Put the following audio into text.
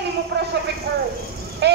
Προσωπικού.